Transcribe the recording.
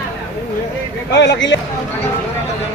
ઓય લખી લે.